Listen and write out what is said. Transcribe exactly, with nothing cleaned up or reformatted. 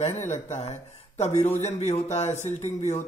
बहने लगता है तब इरोजन भी होता है, सिल्टिंग भी होता।